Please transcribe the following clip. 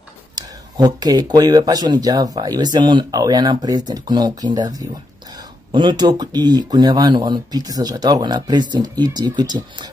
Okay, ko iwe Passion Java, iwe semunhu auya naPresident kuno kuinterview, unotokudii kune vanhu vanopikisa zvataurwa naPresident ED kuti?